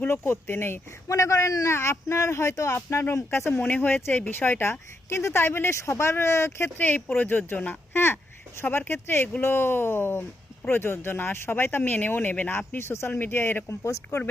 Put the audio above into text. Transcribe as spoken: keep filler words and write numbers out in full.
করতে নেই। মনে করেন আপনার হয়তো আপনার কাছে মনে হয়েছে এই বিষয়টা, কিন্তু তাই বলে সবার ক্ষেত্রে এই প্রযোজ্য না। হ্যাঁ, সবার ক্ষেত্রে এগুলো প্রযোজ্য না, সবাই তা মেনেও নেবে না। আপনি সোশ্যাল মিডিয়ায় এরকম পোস্ট করবেন।